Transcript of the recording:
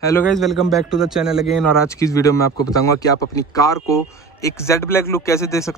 Hello guys, welcome back to the channel again. और आज की इस वीडियो में आपको बताऊंगा कि आप अपनी कार को एक Z black look कैसे दे सकते।